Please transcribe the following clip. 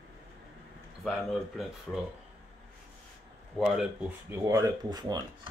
Vinyl plank floor. Waterproof, the waterproof one.